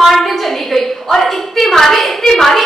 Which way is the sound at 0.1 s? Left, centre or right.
Centre.